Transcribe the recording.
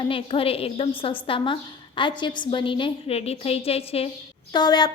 અને ઘરે એકદમ સસ્તામાં આ ચિપ્સ બનીને રેડી થઈ જાય છે. તો હવે.